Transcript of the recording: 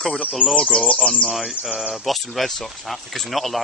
Covered up the logo on my Boston Red Sox hat because you're not allowed.